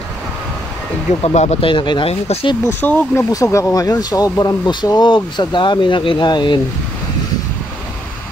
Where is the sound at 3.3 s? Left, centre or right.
Left.